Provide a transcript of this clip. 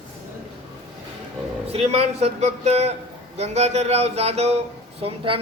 Shriman सद्भक्त Gangadharrao Jadhav, Somthana.